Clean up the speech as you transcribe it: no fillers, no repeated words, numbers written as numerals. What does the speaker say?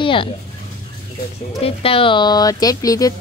Thế tao chết đi.